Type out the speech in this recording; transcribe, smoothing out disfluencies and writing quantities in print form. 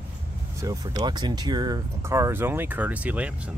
So for deluxe interior cars only, courtesy lamps and